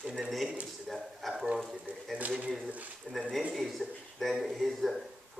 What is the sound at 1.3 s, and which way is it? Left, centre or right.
Speech, centre.